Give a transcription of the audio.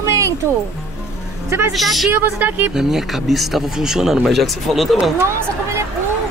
Momento. Você vai sentar aqui, eu vou sentar aqui. Na minha cabeça tava funcionando, mas já que você falou, tá bom. Nossa, como ele é burro.